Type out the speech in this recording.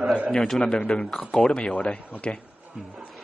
Nhưng mà chúng ta đừng cố để mà hiểu ở đây. Ok. Ừ.